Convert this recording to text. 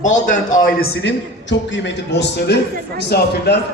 Baldent ailesinin çok kıymetli dostları, misafirler.